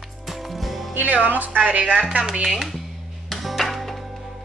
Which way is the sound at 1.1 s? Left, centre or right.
Right.